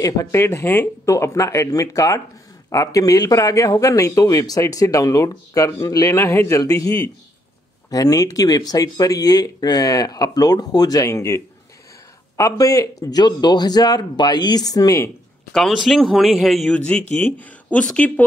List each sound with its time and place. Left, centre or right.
0.0 s speech: left
6.1 s speech: left
6.6 s speech: left
11.1 s speech: left
13.2 s speech: left
15.5 s speech: centre
16.7 s speech: centre